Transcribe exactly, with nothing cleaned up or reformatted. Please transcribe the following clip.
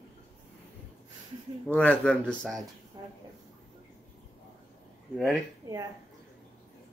We'll let them decide. Okay. You ready? Yeah.